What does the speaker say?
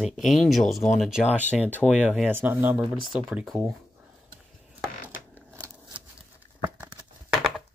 The Angels going to Josh Santoyo. Yeah, it's not numbered, but it's still pretty cool.